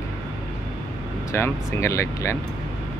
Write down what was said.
Jump, single leg land.